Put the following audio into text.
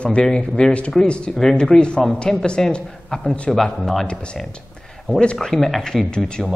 From varying degrees from 10% up into about 90%. And what does creamer actually do to your milk?